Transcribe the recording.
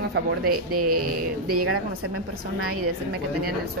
El favor de llegar a conocerme en persona y decirme que tenían el sueño.